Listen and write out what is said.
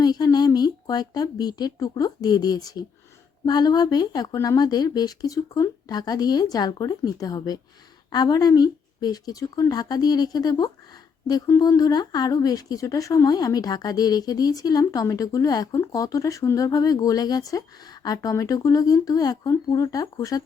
এখানে আমি কয়েকটা বিটের টুকরো দিয়ে দিয়েছি। ভালোভাবে এখন আমাদের বেশ কিছুক্ষণ ঢাকা দিয়ে জাল করে নিতে হবে। আবার আমি বেশ কিছুক্ষণ ঢাকা দিয়ে রেখে দেব। দেখুন বন্ধুরা, আরও বেশ কিছুটা সময় আমি ঢাকা দিয়ে রেখে দিয়েছিলাম। টমেটোগুলো এখন কতটা সুন্দরভাবে গলে গেছে, আর টমেটোগুলো কিন্তু এখন পুরোটা খোসা।